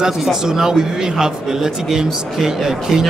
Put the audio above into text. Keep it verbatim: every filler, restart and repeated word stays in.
Exactly. So now we even have the Leti Games, Ke- uh, Kenya.